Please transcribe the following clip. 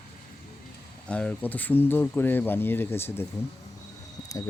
আর কত সুন্দর করে বানিয়ে রেখেছে দেখুন।